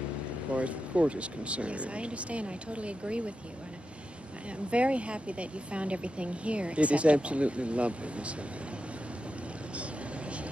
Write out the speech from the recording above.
As far as the court is concerned. Yes, I understand. I totally agree with you. And I'm very happy that you found everything here It is acceptable. absolutely lovely, Miss Hillary.